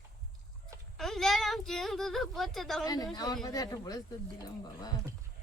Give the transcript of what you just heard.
আমি দেখলাম চিংড়ি দুটো পড়ছে তখন তুমি আমার কাছে একটা পড়েছে, তোর দিলাম বাবা।